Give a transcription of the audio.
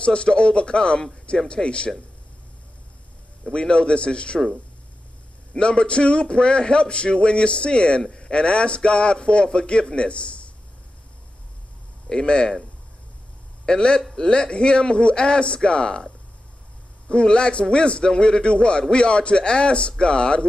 Us to overcome temptation. We know this is true. Number two, prayer helps you when you sin and ask God for forgiveness. Amen. And let him who asks God, who lacks wisdom, we're to do what? We are to ask God.